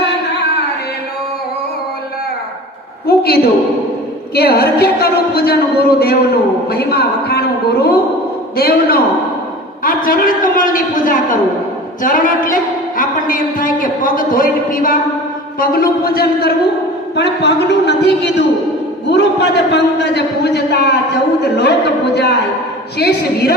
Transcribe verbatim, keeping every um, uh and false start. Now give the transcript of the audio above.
રે લોલ. હું કીધું કે હરખે કરું પૂજન ગુરુદેવનું, મહિમા વખાણું ગુરુ દેવનો. આ ચરણ કમળની પૂજા કરું. ચરણ એટલે આપણને એમ થાય કે પગ ધોઈને પીવા, પગનું પૂજન કરવું, પણ પગનું નથી કીધું. ગુરુપદ પંકજ પૂજતા ચૌદ લોક પૂજાય, શેષ વીર.